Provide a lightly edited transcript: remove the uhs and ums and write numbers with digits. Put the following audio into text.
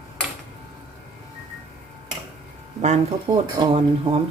บานข้าวโพดอ่อนหอม